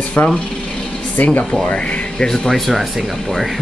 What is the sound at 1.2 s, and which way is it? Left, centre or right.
Speech, left.